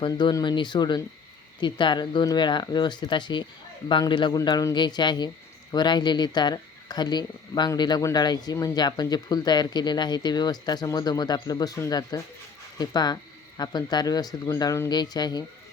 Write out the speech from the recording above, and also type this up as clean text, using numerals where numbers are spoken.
आपण दोन मणी सोडून ती तार दोन वेळा व्यवस्थित अशी बांगडीला गुंडाळून घ्यायची आहे व राहिलेली तार खाली बांगडीला गुंडाळायची. म्हणजे आपण जे फूल तयार केलेलं आहे ते व्यवस्थित असं मधोमध आपलं बसून जातं. हे पहा, आपण तार व्यवस्थित गुंडाळून घ्यायची आहे.